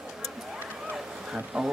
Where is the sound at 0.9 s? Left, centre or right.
Centre.